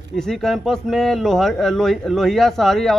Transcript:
इसी कैंपस में लोहिया शहरी।